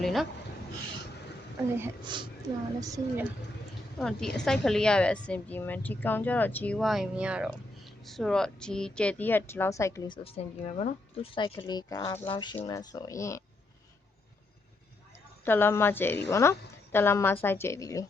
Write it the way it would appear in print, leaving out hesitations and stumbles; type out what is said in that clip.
လေးနော်အဲ့ဟဲ့လာလည်းစီးရအော်ဒီအစိုက်ကလေးရပဲအဆင်ပြေမယ်ဒီကောင်ကျတော့ကြီးဝရင်မရတော့ဆိုတော့ဒီကြယ်သီးကဒီလောက် size ကလေးဆိုအဆင်ပြေမယ်ပေါ့နော်သူ size ကလေးကဘယ်လောက်ရှိမှဆိုရင်တလက်မကြယ်သီးပေါ့နော်တလက်မ size ကြယ်သီးလေး။